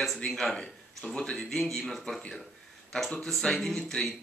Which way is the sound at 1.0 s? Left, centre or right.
Centre.